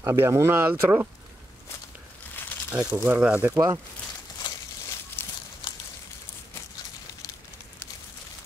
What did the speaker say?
Abbiamo un altro, ecco, guardate qua.